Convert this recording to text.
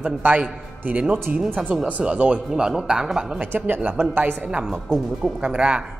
Vân tay thì đến Note 9 Samsung đã sửa rồi, nhưng mà ở Note 8 các bạn vẫn phải chấp nhận là vân tay sẽ nằm ở cùng với cụm camera.